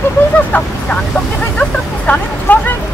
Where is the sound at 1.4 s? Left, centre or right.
Left.